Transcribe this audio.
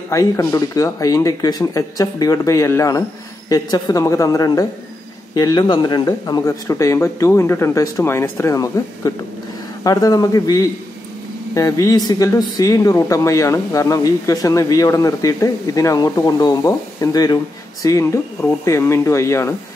I കണ്ടുപിടിക്കുക. ഐന്റെ equation HF divide by L ആണ്. HF നമുക്ക് തന്നിട്ടുണ്ട്, എല്ലും തന്നിട്ടുണ്ട്. നമുക്ക് സബ്സ്റ്റിറ്റ്യൂട്ട് ചെയ്യുമ്പോൾ 2 into 10 raise to -3 നമുക്ക് കിട്ടും. അടുത്ത നമുക്ക് V is equal to C into root M I ആണ്. കാരണം ഈ ഇക്വേഷൻ വി അവിടെ നിർത്തിയിട്ട് ഇതിനെ അങ്ങോട്ട് കൊണ്ടുപോകുമ്പോൾ എന്ത് വരും? C into root M into I ആണ്.